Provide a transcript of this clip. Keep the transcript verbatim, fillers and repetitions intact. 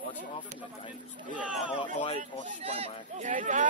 I, I think they're dangerous. Yeah, I, I, I, I spray my ankle. Yeah,